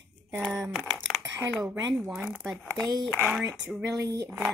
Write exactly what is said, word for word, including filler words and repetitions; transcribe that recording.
um, Kylo Ren one, but they aren't really that.